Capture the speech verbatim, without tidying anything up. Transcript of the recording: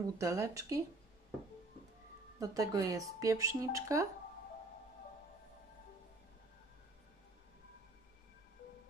Buteleczki. Do tego jest pieprzniczka.